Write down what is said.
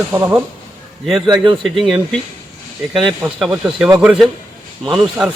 ফলাফল যেহেতু একজন সিটিং এমপি এখানে 5টা বছর সেবা করেছেন, মানুষ তার।